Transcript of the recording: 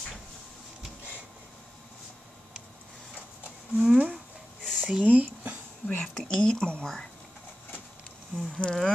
See? We have to eat more.